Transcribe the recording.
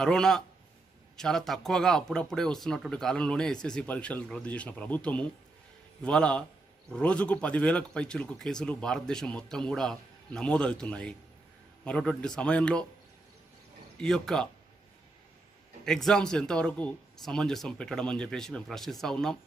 Corona చాలా తక్కువగా అప్పుడప్పుడే వస్తున్నటువంటి కాలంలోనే ఎస్ఎస్సి పరీక్షలు రద్దు చేసిన ప్రభుత్వము ఇవాళ రోజుకు 10,000కు పైచిలుకు కేసులు భారతదేశం మొత్తం కూడా నమోదవుతున్నాయి. మరొకటి సమయంలో ఈ యొక్క ఎగ్జామ్స్ ఎంతవరకు సమంజసం పెట్టడం అని చెప్పేసి మేము ప్రశ్నిస్తూ ఉన్నాం.